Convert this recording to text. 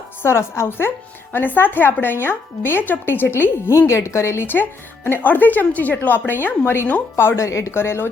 સરસ આવશે. અને સાથે આપણે અહીંયા 2 ચપટી જેટલી હિંગ એડ કરેલી છે અને અડધી ચમચી જેટલો આપણે અહીંયા મરીનો પાવડર એડ કરેલો.